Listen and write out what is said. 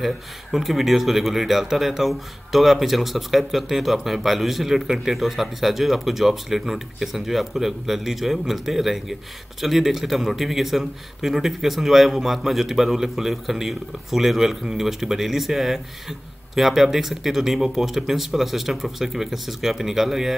है उनके वीडियोस को रेगुलरली डालता रहता हूँ। तो अगर आप मेरे चैनल को सब्सक्राइब करते हैं तो आपको बायोलॉजी से रिलेटेड कंटेंट और साथ ही साथ जो है आपको जॉब से रिलेटेड नोटिफिकेशन जो है आपको रेगुलरली जो है वो मिलते रहेंगे। तो चलिए देख लेते हैं हम नोटिफिकेशन। तो ये नोटिफिकेशन जो आया वो महात्मा ज्योतिबा फुले रोहिलखंड यूनिवर्सिटी बरेली से आया है। तो यहाँ पे आप देख सकते हैं जो name of post है principal assistant professor की वैकेंसीज को यहाँ पे निकाला गया है।